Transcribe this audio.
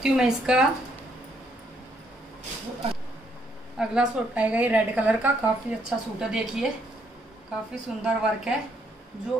मैं इसका अगला सूट आएगा ये रेड कलर का, काफ़ी अच्छा सूट है, देखिए काफ़ी सुंदर वर्क है। जो।